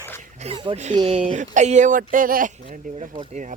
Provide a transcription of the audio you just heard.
പൊട്ടിയേ. അയ്യേ, പൊട്ടേലേ. ഇവിടെ പൊട്ടി.